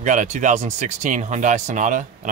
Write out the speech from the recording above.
I've got a 2016 Hyundai Sonata, and